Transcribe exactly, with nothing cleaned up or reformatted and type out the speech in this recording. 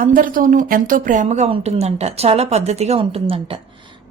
అందరితోనూ ఎంతో ప్రేమగా ఉంటుందంట, చాలా పద్ధతిగా ఉంటుందంట.